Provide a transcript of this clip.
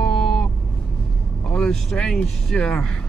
Ale szczęście.